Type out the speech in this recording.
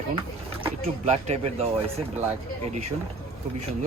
এখন একটু ব্ল্যাক টাইপের দেওয়া হয়েছে, ব্ল্যাক এডিশন, খুবই সুন্দর।